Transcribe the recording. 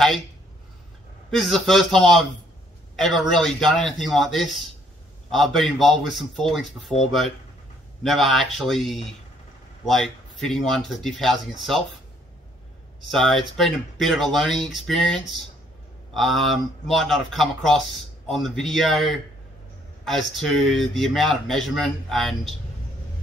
This is the first time I've ever really done anything like this. I've been involved with some four links before, but never actually like fitting one to the diff housing itself. So it's been a bit of a learning experience. Might not have come across on the video as to the amount of measurement and